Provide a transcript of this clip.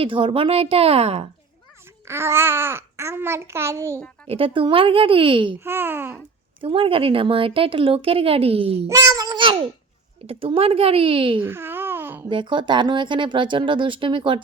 ধরবা না এটা? আমার গাড়ি। এটা তোমার গাড়ি? হ্যাঁ। তোমার গাড়ি না মা, এটা এটা লোকের গাড়ি। না, আমার গাড়ি। এটা তোমার গাড়ি। হ্যাঁ। দেখো তানু এখানে প্রচন্ড দুষ্টুমি করছে।